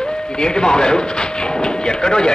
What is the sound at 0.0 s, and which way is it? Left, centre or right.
Speech, left.